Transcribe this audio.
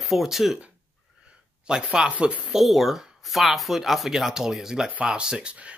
4'2". Like 5'4", 5 foot. I forget how tall he is. He's like 5'6".